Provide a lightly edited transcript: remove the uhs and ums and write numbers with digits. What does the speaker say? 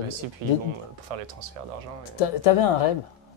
Aussi, puis bon, pour faire les transferts d'argent. T'avais un rêve?